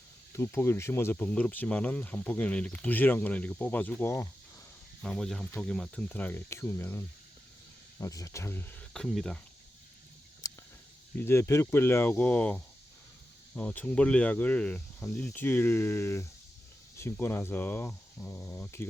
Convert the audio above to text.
두 포기를 심어서 번거롭지만은 한 포기는 이렇게 부실한 거는 이렇게 뽑아주고 나머지 한 포기만 튼튼하게 키우면은 아주 잘 큽니다. 이제 벼룩벌레하고 청벌레 약을 한 일주일 심고 나서 기간.